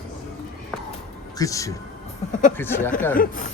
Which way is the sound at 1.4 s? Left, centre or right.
Centre.